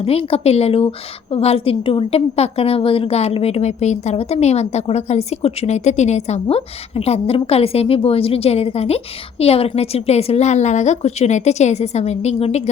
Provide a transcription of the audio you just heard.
ఇంకా పిల్లలు వాళ్ళు తింటూ ఉంటే పక్కన వదిన గారెలు వేయడం అయిపోయిన తర్వాత మేమంతా కూడా కలిసి కూర్చుని అయితే తినేసాము. అంటే అందరం కలిసి ఏమీ భోజనం చేయలేదు, కానీ ఎవరికి నచ్చిన ప్లేసుల్లో అలాగా కూర్చుని అయితే చేసేసామండి. ఇంకోండి.